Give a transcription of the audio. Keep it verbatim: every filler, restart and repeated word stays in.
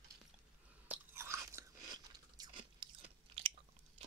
(no speech)